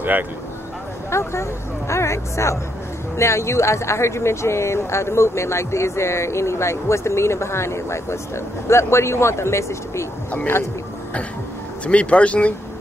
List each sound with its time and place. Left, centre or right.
1.1 s speech: left
11.8 s speech: centre